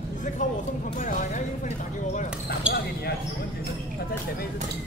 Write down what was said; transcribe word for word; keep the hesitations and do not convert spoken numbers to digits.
你是靠我送分不了啊？你要用分你打给我罢了。打不到给你啊，请问题是他在前面一直。